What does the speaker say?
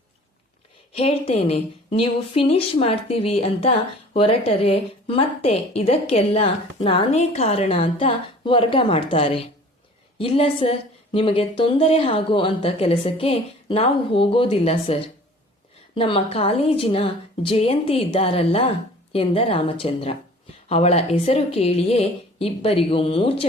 ಹೇಳ್ತೇನೆ, ನೀವು ಫಿನಿಶ್ ಮಾಡ್ತೀವಿ ಅಂತ ಹೊರಟರೆ ಮತ್ತೆ ಇದಕ್ಕೆಲ್ಲ ನಾನೇ ಕಾರಣ ಅಂತ ವರ್ಗ ಮಾಡ್ತಾರೆ. ಇಲ್ಲ ಸರ್, ನಿಮಗೆ ತೊಂದರೆ ಆಗೋ ಅಂತ ಕೆಲಸಕ್ಕೆ ನಾವು ಹೋಗೋದಿಲ್ಲ ಸರ್. ನಮ್ಮ ಕಾಲೇಜಿನ ಜಯಂತಿ ಇದ್ದಾರಲ್ಲ ಎಂದ ರಾಮಚಂದ್ರ. ಅವಳ ಹೆಸರು ಕೇಳಿಯೇ ಇಬ್ಬರಿಗೂ ಮೂರ್ಛೆ.